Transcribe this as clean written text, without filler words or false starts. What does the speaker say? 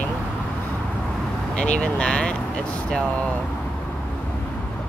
And even that, it's still.